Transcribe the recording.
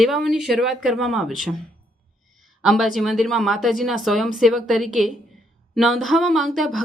સેવાઓની શરૂઆત કરવામાં આવી છે. અંબાજી મંદિરમાં માતાજીના સ્વયંસેવક તરીકે નોંધાવવા માંગતા.